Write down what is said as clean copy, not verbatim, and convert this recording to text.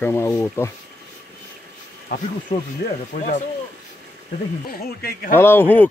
Chama a outra, ó. Aplica o soro primeiro, depois já. Você tem que... Olha lá o Hulk.